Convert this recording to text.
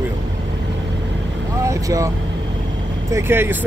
All right, y'all. Take care of yourself.